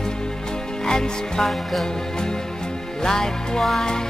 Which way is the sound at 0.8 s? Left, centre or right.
Centre.